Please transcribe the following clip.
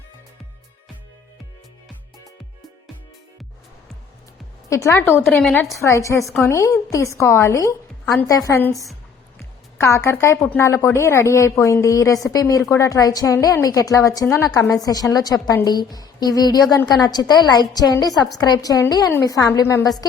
ఇట్లా 2-3 minutes fry చేసుకొని తీసుకోవాలి. అంతే ఫ్రెండ్స్, కాకరకాయ పుట్నాల పొడి రెడీ అయిపోయింది. ఈ రెసిపీ మీరు కూడా ట్రై చేయండి అండ్ మీకు ఎట్లా వచ్చిందో నా కమెంట్ సెషన్లో చెప్పండి. ఈ వీడియో కనుక నచ్చితే లైక్ చేయండి, సబ్స్క్రైబ్ చేయండి and me family మెంబర్స్కి.